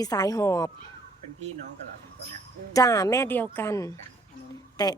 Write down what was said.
สายหอบ เป็นพี่น้องกันเหรอสองตัวเนี้ย จ้าแม่เดียวกัน แต่